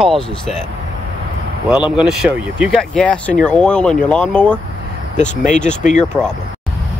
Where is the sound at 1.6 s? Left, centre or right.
Centre.